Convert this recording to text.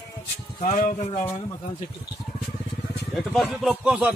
కాలువ అవతలకి రావడానికి మా కాన్సెప్ట్. ఎట్టి పరిస్థితులు ఒప్పుకోం సార్.